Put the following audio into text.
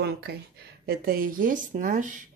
Это и есть наш.